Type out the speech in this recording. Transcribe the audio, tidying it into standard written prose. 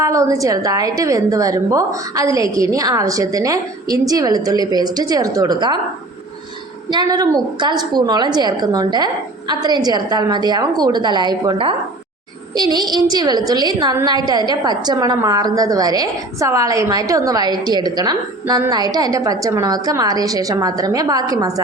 സവാള ഒന്ന് ചെറുതായിട്ട് വെന്ത് വരുമ്പോൾ അതിലേക്ക് ഇനി ആവശ്യത്തിന് ഇഞ്ചി വെളുത്തുള്ളി പേസ്റ്റ് ചേർത്ത് കൊടുക്കാം. ഞാനൊരു 3/4 സ്പൂണോളം ചേർക്കുന്നുണ്ട്. അത്രയും ചേർത്താൽ മതിയാവും, കൂടുതലായി പോണ്ട. ഇനി ഇഞ്ചി വെളുത്തുള്ളി നന്നായിട്ട് അതിന്റെ പച്ചമണം മാറുന്നത് വരെ സവാളയുമായിട്ട് ഒന്ന് വഴറ്റിയെടുക്കണം. നന്നായിട്ട് അതിന്റെ പച്ചമണമൊക്കെ മാറിയ ശേഷം മാത്രമേ ബാക്കി മസാല.